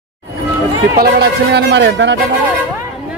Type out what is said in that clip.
తిప్పల పడి వచ్చింది కానీ మరి ఎంత?